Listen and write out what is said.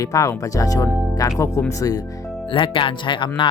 รีภาพของประชาชน การควบคุมสื่อ และการใช้อำนาจ